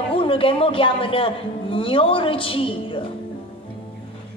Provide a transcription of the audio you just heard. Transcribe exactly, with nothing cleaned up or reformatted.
Uno che mo chiamano Gnore Ciro.